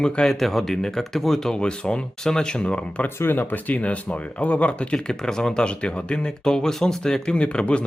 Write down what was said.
Вмикаєте годинник, активуєте Always On, все наче норм, працює на постійній основі, але варто тільки перезавантажити годинник, то Always On стає активний приблизно.